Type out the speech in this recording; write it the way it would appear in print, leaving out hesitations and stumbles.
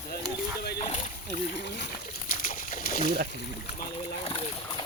নিয়ে রাখছি।